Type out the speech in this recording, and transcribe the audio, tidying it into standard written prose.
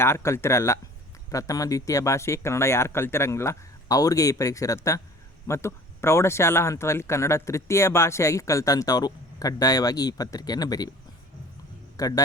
ಯಾರು ಕಲ್ತಿರಲ್ಲ, ಪ್ರಥಮ ದ್ವಿತೀಯ ಭಾಷೆ ಕನ್ನಡ ಯಾರು ಕಲ್ತಿರಂಗಿಲ್ಲ ಅವ್ರಿಗೆ ಈ ಪರೀಕ್ಷೆ ಇರುತ್ತೆ. ಮತ್ತು ಪ್ರೌಢಶಾಲಾ ಹಂತದಲ್ಲಿ ಕನ್ನಡ ತೃತೀಯ ಭಾಷೆಯಾಗಿ ಕಲ್ತಂಥವ್ರು ಕಡ್ಡಾಯವಾಗಿ ಈ ಪತ್ರಿಕೆಯನ್ನು ಬರೀಬೇಕು. ಕಡ್ಡಾಯ.